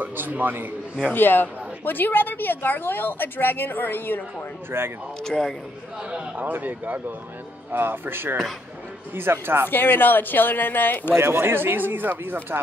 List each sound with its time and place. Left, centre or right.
0.0 s speech: right
1.1 s a woman's voice: left
4.6 s speech: right
5.2 s speech: centre
6.3 s speech: right
9.7 s a woman's voice: left
11.1 s speech: right